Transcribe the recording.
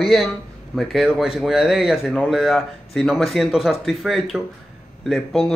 Bien, me quedo con el cigüeñal de ella. Si no le da, si no me siento satisfecho, le pongo.